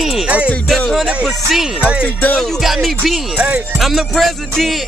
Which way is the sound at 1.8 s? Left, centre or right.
Right.